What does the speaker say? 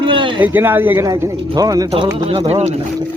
এইখানে আর এখানে এখানে। ধরো না, ধরো, দুজনে ধরো।